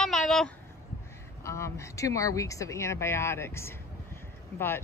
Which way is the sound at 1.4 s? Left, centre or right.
Centre.